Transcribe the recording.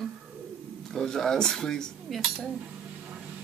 Close your eyes, please. Yes, sir.